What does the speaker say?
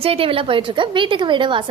விஜய் டிவில போயிட்டு இருக்க வீட்டுக்கு வீடு வாசல்.